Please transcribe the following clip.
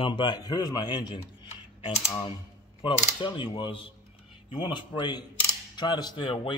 I'm back. Here's my engine, and what I was telling you was, you want to spray, try to stay away.